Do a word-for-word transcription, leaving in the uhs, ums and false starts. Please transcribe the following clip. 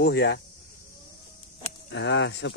Ya. Nah, seperti.